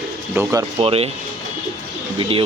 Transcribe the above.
ঢোকার পরে ভিডিও।